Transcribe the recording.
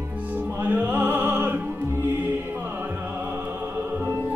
Моя любимая.